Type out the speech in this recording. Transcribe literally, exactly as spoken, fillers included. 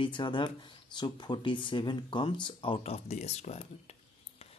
Each other, so forty-seven comes out of the square root.